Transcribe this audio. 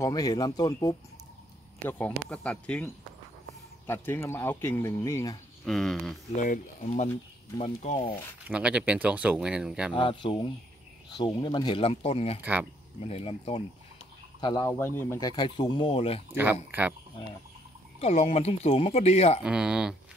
พอไม่เห็นลำต้นปุ๊บ เจ้าของเขาก็ตัดทิ้ง ตัดทิ้งแล้วมาเอากิ่งหนึ่งนี่ไง อืม เลยมันก็ มันก็จะเป็นทรงสูงไงนะลุงจ้ำ สูงสูงนี่มันเห็นลำต้นไง ครับ มันเห็นลำต้น ถ้าเราเอาไว้นี่มันคล้ายๆซูโม่เลย ครับครับ ก็ลองมันสูงๆมันก็ดีอ่ะ อืม